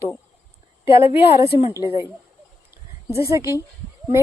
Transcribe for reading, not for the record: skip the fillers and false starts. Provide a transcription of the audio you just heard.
त्याला विहार असे म्हटले जाईल. जसं की.